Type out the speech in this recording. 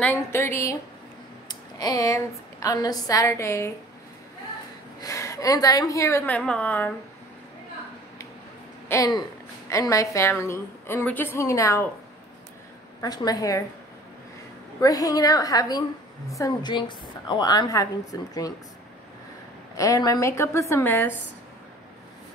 9:30 and on a Saturday, and I'm here with my mom and my family, and we're just hanging out. Brush my hair. We're hanging out, having some drinks. Well, I'm having some drinks, and my makeup is a mess.